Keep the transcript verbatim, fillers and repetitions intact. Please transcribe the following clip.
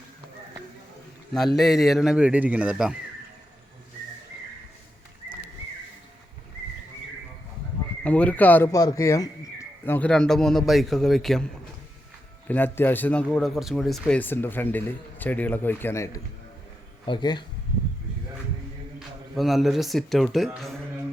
നല്ല ഏരിയയിലാണ് വീട് ഇരിക്കുന്നത് കേട്ടോ. നമുക്കൊരു കാറ് പാർക്ക് ചെയ്യാം, നമുക്ക് രണ്ടോ മൂന്നോ ബൈക്കൊക്കെ വെക്കാം. പിന്നെ അത്യാവശ്യം നമുക്ക് ഇവിടെ കുറച്ചും കൂടി സ്പേസ് ഉണ്ട് ഫ്രണ്ടിൽ ചെടികളൊക്കെ വയ്ക്കാനായിട്ട്. ഓക്കെ, അപ്പോൾ നല്ലൊരു സിറ്റ് ഔട്ട്.